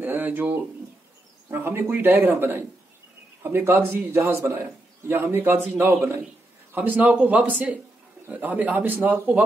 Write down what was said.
जो हमने कोई डायग्राम बनाई, हमने कागजी जहाज बनाया या हमने कागजी नाव बनाई, हम इस नाव को वापस।